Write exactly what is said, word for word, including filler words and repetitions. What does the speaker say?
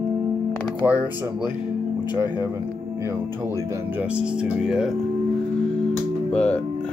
Require assembly, which I haven't, you know, totally done justice to yet. But.